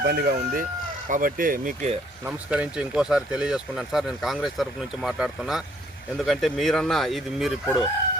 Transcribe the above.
ఇబ్బందిగా ఉంది. కాబట్టి మీకు నమస్కరించి ఇంకోసారి తెలియజేసుకున్నాను సార్. నేను కాంగ్రెస్ తరపు నుంచి మాట్లాడుతున్నా. ఎందుకంటే మీరన్నా ఇది మీరు ఇప్పుడు